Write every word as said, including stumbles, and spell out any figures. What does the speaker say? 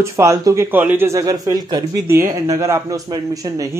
कुछ फालतू के कॉलेजेस अगर फिल कर भी दिए एंड अगर आपने उसमें एडमिशन नहीं।